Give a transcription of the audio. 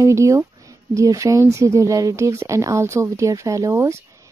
Video with your friends, with your relatives and also with your fellows.